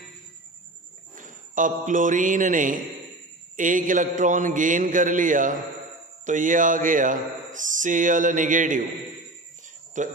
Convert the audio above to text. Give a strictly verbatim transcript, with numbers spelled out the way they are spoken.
अब क्लोरीन ने एक इलेक्ट्रॉन गेन कर लिया तो ये आ गया C L negative. तो।